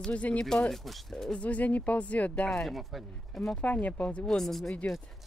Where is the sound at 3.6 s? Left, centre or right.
Left.